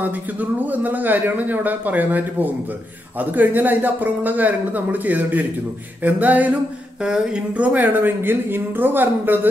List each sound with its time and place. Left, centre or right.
0.0 s speech: right
7.0 s speech: centre; by 9.5 s right